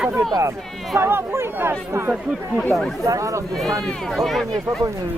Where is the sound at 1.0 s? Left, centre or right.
Right.